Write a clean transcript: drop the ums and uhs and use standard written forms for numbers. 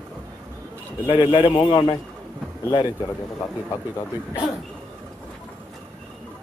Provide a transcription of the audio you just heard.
എല്ലാരും മോൻ കാണണേ. എല്ലാരും ചേട്ടാ ചേട്ടാ താത്തു താത്തു താത്തു.